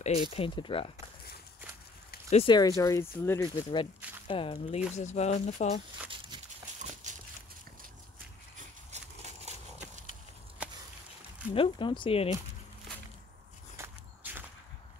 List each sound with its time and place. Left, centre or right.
0.0 s speech: left
2.2 s speech: left
7.0 s a sound: right
8.9 s a sound: right
11.5 s speech: centre
13.7 s walk: centre